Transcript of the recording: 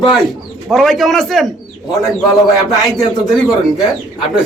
ভাই। বড় ভাই, কেমন আছেন? অনেক ভালো ভাই। আপনি আইতে এত দেরি করেন কে? আপনি?